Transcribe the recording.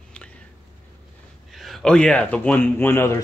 Oh yeah, the one other